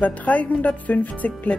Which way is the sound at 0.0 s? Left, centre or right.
Left.